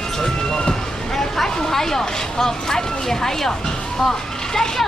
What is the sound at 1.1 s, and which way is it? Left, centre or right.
Vehicle, centre.